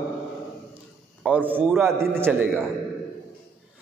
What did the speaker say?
और पूरा दिन चलेगा।